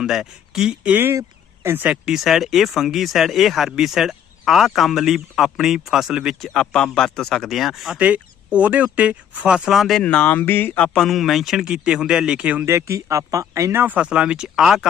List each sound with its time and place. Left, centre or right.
0.0 s speech: centre
1.6 s speech: right
2.0 s speech: centre
6.5 s speech: centre
7.4 s speech: centre
7.9 s speech: right
9.7 s speech: centre
10.0 s speech: left
10.9 s speech: centre
12.6 s speech: right
13.9 s speech: right
14.4 s speech: centre